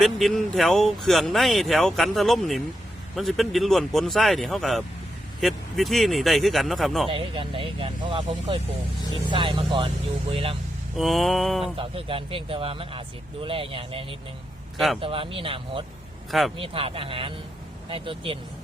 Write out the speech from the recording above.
เป็นดินแถวเขื่องในแถวกันทะล่มนี่ มันสิเป็นดินล้วนปนทรายนี่เฮาก็เฮ็ดวิธีนี่ได้คือกันเนาะครับเนาะ ได้คือกันได้คือกัน เพราะว่าผมเคยปลูกดินทรายมาก่อนอยู่บุรีรัมย์ อ๋อ มันก็คือกันเพียงแต่ว่ามันอาจสิดูแลอย่างแน่นิดนึง ครับ เพียงแต่ว่ามีน้ำหด ครับ มีถาดอาหารไนโตรเจน